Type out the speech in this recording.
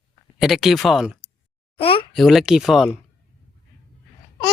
এটা কি ফল? এগুলা কি ফল?